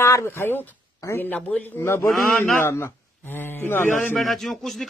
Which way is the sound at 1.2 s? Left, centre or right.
Centre.